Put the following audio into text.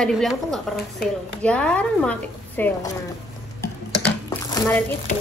Dibilang tuh nggak pernah sale, jarang banget ikut sale. Nah, kemarin itu.